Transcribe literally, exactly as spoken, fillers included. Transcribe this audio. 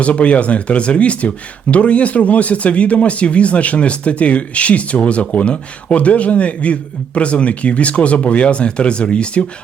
Зобов'язаних та резервістів, до реєстру вносяться відомості, визначені статтею шість цього закону, одержані від призовників, військовозобов'язаних та резервістів.